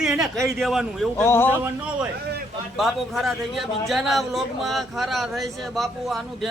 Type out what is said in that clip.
એને કહી દેવાનું, એવું કઈ મૂંઝાવાનું ન હોય. બાપુ ખારા થઈ ગયા, બીજાના વ્લોગમાં ખારા થઈ છે બાપુ, આનું ધ્યાન.